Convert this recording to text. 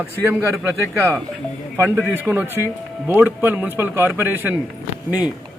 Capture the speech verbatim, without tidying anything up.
CM గారు ప్రత్యేక fund తీసుకొని వచ్చి బోడుప్పల్ మున్సిపల్ కార్పొరేషన్ ని.